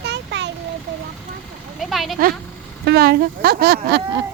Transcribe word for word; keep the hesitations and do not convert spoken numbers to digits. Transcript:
ได้ไปเลยไปรับว่า บ๊ายบายนะคะ บ๊ายบายค่ะ